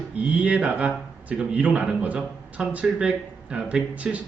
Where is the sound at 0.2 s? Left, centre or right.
Centre.